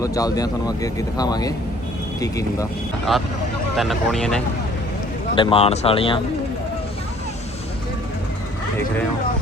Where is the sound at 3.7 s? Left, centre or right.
Centre.